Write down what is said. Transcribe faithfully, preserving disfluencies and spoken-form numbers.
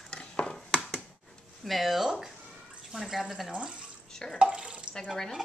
Milk. Do you wanna grab the vanilla? Sure. Does that go right in?